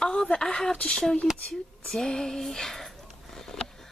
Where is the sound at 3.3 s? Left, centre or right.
Centre.